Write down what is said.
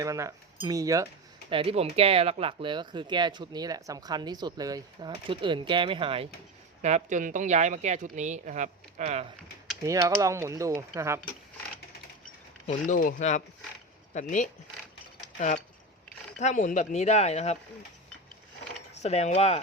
มันอะมีเยอะ แต่ที่ผมแก้หลักๆ เลยก็คือแก้ชุดนี้แหละสำคัญที่สุดเลยนะครับ ชุดอื่นแก้ไม่หายนะครับ จนต้องย้ายมาแก้ชุดนี้นะครับ ทีนี้เราก็ลองหมุนดูนะครับ หมุนดูนะครับ แบบนี้นะครับ ถ้าหมุนแบบนี้ได้นะครับ แสดงว่า